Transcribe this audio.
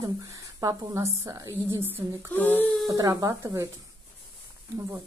Папа у нас единственный, кто подрабатывает. Вот.